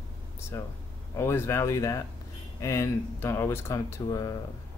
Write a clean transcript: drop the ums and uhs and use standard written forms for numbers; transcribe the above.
So always value that, and don't always come to a